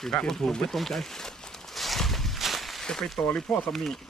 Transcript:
กะบ่ถูก ตรงใจ จะไปต่อหรือพ่อสำนี